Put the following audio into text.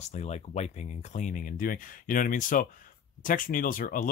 Like wiping and cleaning and doing, you know what I mean? So texture needles are a little